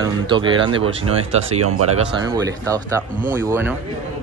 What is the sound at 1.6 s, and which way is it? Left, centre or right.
Speech, right.